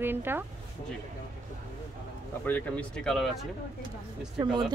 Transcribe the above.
গ্রিনটা। জি। তারপরে একটা মিষ্টি কালার আছে, মিষ্টি কালার।